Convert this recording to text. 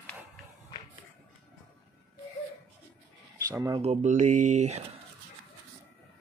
Sama gue beli.